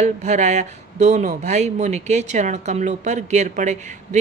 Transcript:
भर आया। दोनों भाई मुनि के चरण कमलों पर गिर पड़े।